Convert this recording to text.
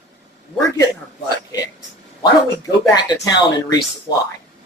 We're getting our butt kicked. Why don't we go back to town and resupply?